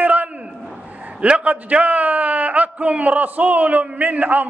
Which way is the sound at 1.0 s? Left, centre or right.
Right.